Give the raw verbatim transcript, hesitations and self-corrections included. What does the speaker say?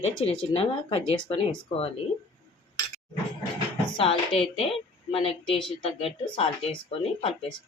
చిన్న చిన్నగా కట్ చేసుకొని వేసుకోవాలి. సాల్ట్ అయితే మనకి టేస్ట్ తగ్గట్టు సాల్ట్ వేసుకొని కలిపేసుకోవాలి.